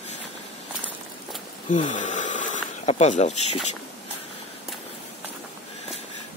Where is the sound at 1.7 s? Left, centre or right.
Left.